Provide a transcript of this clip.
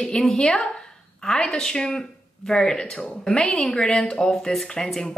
In here, I'd assume very little. The main ingredient of this cleansing